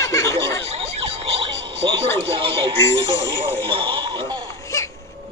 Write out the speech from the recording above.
我做啥代志，讲予你看嘛，啊。